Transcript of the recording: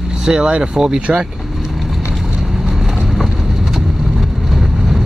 See you later, 4B track.